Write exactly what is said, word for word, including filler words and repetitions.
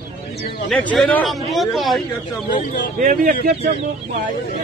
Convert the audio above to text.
Next winner. Maybe a ketchup boy.